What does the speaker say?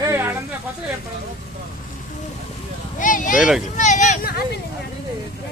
Dialogue.